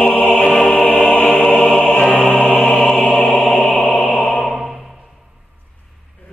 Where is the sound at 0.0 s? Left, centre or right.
Left.